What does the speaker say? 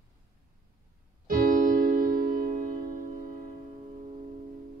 (no speech)